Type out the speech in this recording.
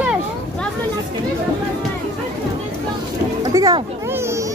Adiga.